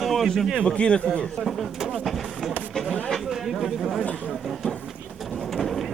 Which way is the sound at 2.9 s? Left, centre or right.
Left.